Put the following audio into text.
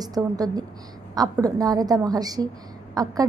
ఉంటుంది. అప్పుడు నారద మహర్షి అక్కడ.